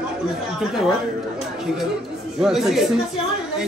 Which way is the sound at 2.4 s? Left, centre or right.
Centre.